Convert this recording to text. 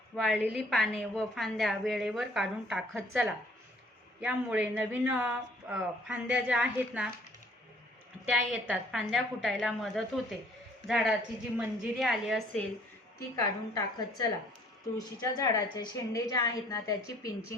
वाळलेली पाने व फांद्या वेळेवर काढून टाकत चला. यामुळे नवीन फांद्या ज्या आहेत ना त्या येतात, फांद्या फुटायला मदत होते. झाडाची जी मंजिरी आली असेल ती काढून टाकत चला. तुळशीच्या झाडाचे शेंडे जे आहेत ना त्याची पिंचिंग.